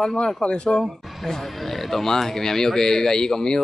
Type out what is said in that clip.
Alma, ¿cuáles son? Tomás, que es mi amigo que vive allí conmigo.